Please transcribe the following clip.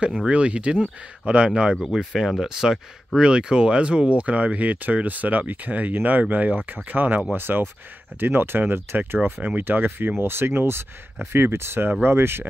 And really he didn't. I don't know, but we've found it. So really cool. As we were walking over here too to set up, you know me, I can't help myself. I did not turn the detector off, and we dug a few more signals, a few bits rubbish.